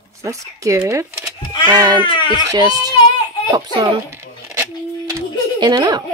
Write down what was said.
So that's good. And it just pops on in and out.